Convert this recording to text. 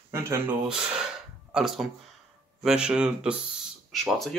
Nintendos, alles drum. Wäsche, das Schwarze hier.